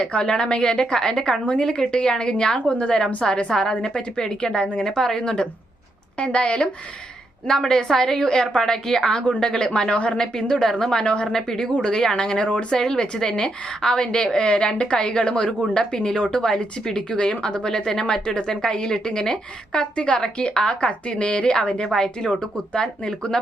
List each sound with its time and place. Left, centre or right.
0.1 s a woman's voice: left
7.4 s a woman's voice: centre
11.3 s a woman's voice: centre